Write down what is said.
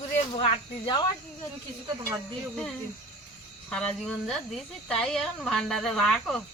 ঘুরে বাড়তি যাওয়া কি কিছুটা ধার দিয়ে ঘুরতে। সারা জীবন যা দিয়েছি তাই এখন ভান্ডারে রাখো।